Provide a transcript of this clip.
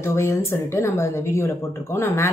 துவையல்னு சொல்லிட்டு நம்ம இந்த வீடியோவில் போட்டிருக்கோம். நான் மேலே